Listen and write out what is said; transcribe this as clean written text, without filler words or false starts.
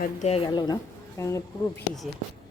দেওয়া গেল না, কেননা পুরো ভিজে।